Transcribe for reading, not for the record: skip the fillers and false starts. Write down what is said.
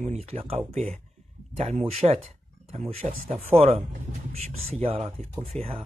وين يتلاقاو به تاع المشاة، c'est un forum مش بالسيارات، يكون فيها.